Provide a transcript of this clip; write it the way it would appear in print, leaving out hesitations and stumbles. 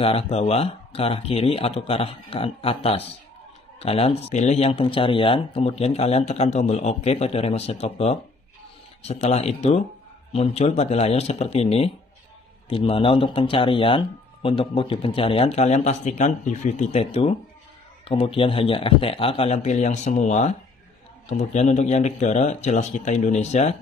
Ke arah bawah, ke arah kiri, atau ke arah atas. Kalian pilih yang pencarian, kemudian kalian tekan tombol OK pada remote set-top box. Setelah itu muncul pada layar seperti ini, di mana untuk pencarian, untuk mode pencarian kalian pastikan DVB-T2, kemudian hanya FTA, kalian pilih yang semua. Kemudian untuk yang negara jelas kita Indonesia.